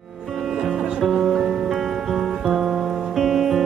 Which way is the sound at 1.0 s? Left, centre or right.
Centre.